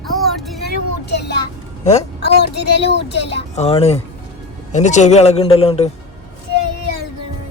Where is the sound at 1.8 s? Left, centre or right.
Left.